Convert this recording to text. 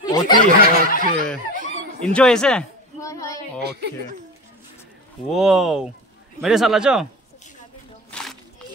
OT, okay. Enjoy ase? Okay. Wow. Mere saath la jao.